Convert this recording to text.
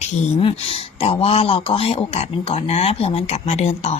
ทิ้ง แต่ว่าเราก็ให้โอกาสมันก่อนนะเผื่อมันกลับมาเดินต่อ